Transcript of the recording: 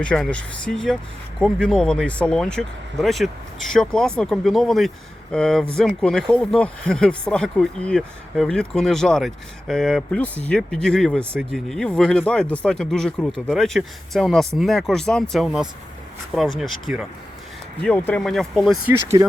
Звичайно ж, всі є. Комбінований салончик. До речі, що класно, комбінований, взимку не холодно, в сраку і влітку не жарить. Плюс є підігріви сидінь і виглядають достатньо дуже круто. До речі, це у нас не кожзам, це у нас справжня шкіра. Є утримання в полосі, шкіряний.